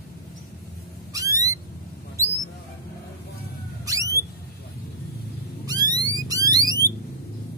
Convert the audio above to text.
(no speech)